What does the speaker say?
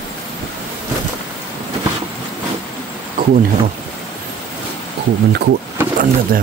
ຄຸນີ້ ໂອ້ ຄຸມັນຄຸ ອັນແບບໃດ.